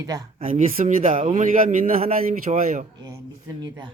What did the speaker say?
아, 믿습니다. 어머니가 믿는 하나님이 좋아요. 예, 믿습니다.